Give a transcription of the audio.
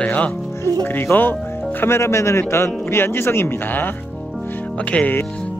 그리고 카메라맨을 했던 우리 안지성입니다. 오케이.